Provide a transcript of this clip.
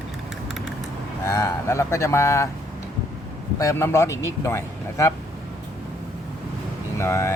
แล้วเราก็จะมา เติมน้ำร้อนอีกนิดหน่อยนะครับ นิดหน่อย